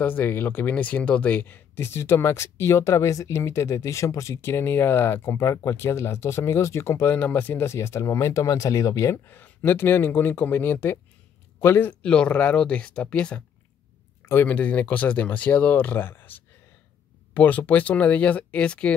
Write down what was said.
De lo que viene siendo de Distrito Max y otra vez Limited Edition, por si quieren ir a comprar cualquiera de las dos, amigos. Yo he comprado en ambas tiendas y hasta el momento me han salido bien. No he tenido ningún inconveniente. ¿Cuál es lo raro de esta pieza? Obviamente tiene cosas demasiado raras. Por supuesto, una de ellas es que